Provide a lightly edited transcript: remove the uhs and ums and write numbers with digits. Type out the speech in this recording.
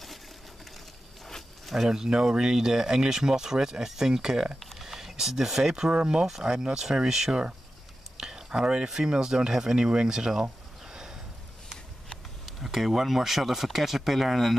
I don't know really the English moth for it. I think, is it the vapourer moth? I'm not very sure. Already females don't have any wings at all. Okay, one more shot of a caterpillar and then